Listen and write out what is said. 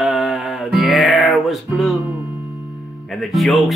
The air was blue, and the jokes